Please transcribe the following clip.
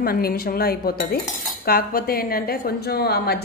మన నిమిషంలో అయిపోతుంది. కాకపోతే ఏంటంటే కొంచెం ఆ మధ్య